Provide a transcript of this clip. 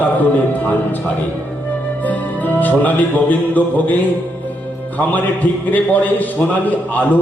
তোলে ধান ঝাড়ে, সোনালি গোবিন্দ ভোগে খামারে ঠিকরে পড়ে সোনালি আলো।